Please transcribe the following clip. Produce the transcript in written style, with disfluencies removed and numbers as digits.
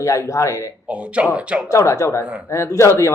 နေရာယူထားတယ်တဲ့ အော်ကြောက်တာကြောက် ကြောက်တာကြောက်တာအဲသူကြောက်တည်။